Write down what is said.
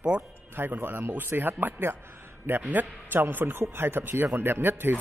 Sport hay còn gọi là mẫu CH-Back đấy ạ. Đẹp nhất trong phân khúc hay thậm chí là còn đẹp nhất thế.